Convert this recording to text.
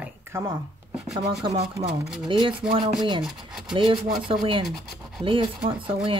Come on. Come on, come on, come on. Liz want to win. Liz wants a win. Liz wants a win.